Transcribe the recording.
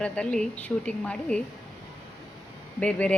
Shooting ಮಾಡಿ ಬೇರೆ ಬೇರೆ.